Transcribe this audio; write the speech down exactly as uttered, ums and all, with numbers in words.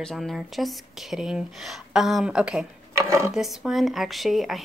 On there. Just kidding. Um, okay. This one, actually, I